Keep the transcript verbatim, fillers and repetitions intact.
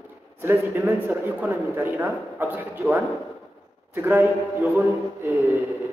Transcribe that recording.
ስለዚ ብመንፅር ኢኮኖሚ እንተሪእና ኣብዚ ሕጂ እዋን ትግራይ ይኹን።